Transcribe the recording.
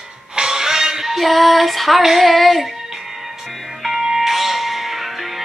Yes, Harry!